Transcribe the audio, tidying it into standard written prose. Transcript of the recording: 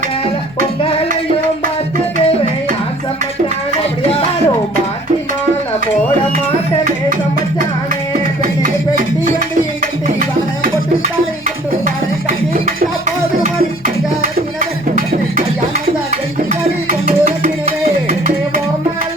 உங்களையும் பார்த்துக்குவேன் ஆசை மச்சானே. அப்படியா? நானும் மாத்தி மாலை போட மாட்டேனே சமச்சானே. பெண்ணே பெட்டி வண்டியை கட்டி வாரேன், பொட்டு தாரை கொண்டு வாரேன், கட்டி கிட்டா போதுமடி தங்கரத்தினமே. பெண்ணே கல்யாணம் தான் செஞ்சு கடி பொன்னூரத்தினமே. உன் மேல.